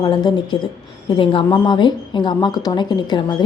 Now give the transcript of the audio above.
வளர்ந்து நிற்கிது. இது எங்கள் அம்மம்மாவே எங்கள் அம்மாவுக்கு துணைக்கு நிற்கிற மாதிரி.